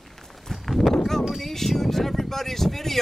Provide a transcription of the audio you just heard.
How come when he shoots everybody's video?